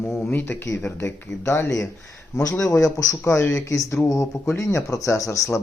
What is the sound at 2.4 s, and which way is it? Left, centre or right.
Speech, left.